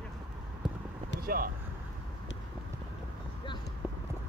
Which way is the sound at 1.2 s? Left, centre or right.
Right.